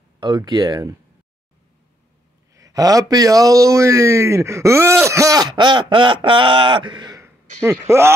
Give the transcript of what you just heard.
Again. Happy Halloween!